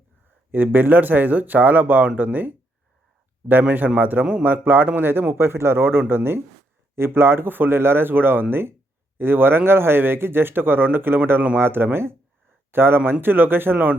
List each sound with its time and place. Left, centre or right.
0.5 s speech: right
5.3 s speech: right